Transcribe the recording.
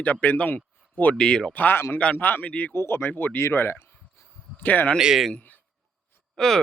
จำเป็นต้องพูดดีหรอกพระเหมือนกันพระไม่ดีกูก็ไม่พูดดีด้วยแหละ แค่นั้นเอง เออ